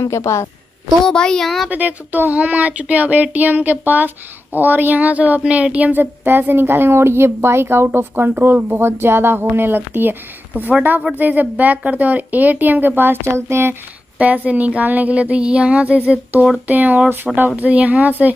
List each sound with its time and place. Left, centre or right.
0.1 s a woman's voice: left
1.0 s a child's voice: centre
1.7 s speech: right
6.2 s a woman's voice: right
14.1 s speech: right
16.6 s speech: right